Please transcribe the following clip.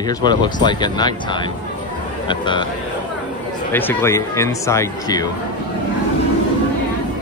Here's what it looks like at nighttime at the basically inside queue.